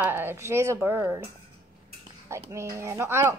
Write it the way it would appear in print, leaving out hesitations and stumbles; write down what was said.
She's a bird. Like me. I don't.